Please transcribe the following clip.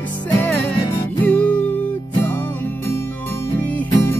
Said you don't know me.